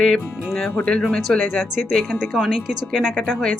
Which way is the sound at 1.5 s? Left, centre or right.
Centre.